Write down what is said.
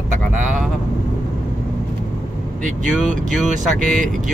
ったかな。で、牛鮭。